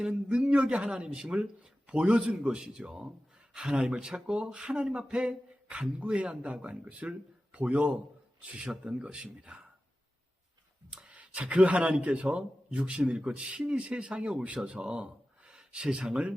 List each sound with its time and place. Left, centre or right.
0.3 s a man's voice: right
10.9 s speech: right